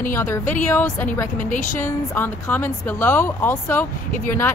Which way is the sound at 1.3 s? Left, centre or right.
Left.